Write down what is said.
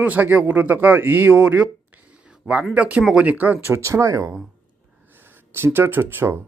사격으로다가 256 완벽히 먹으니까 좋잖아요. 진짜 좋죠.